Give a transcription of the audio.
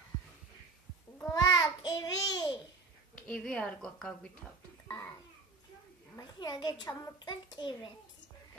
გვაქვს კივი? კივი არ გვაქვს, გაგვითავდა. კაი. მაშინ აგერ ჩამოწერ კივებს.